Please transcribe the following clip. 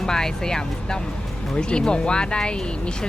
By สยามวิสดอม โอ้ย ที่บอกว่าได้มิช